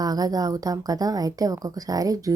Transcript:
బాగా తాగుతాం కదా. అయితే ఒక్కొక్కసారి.